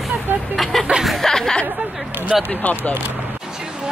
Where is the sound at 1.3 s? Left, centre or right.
Centre.